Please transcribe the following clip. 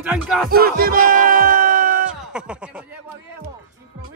¡Última!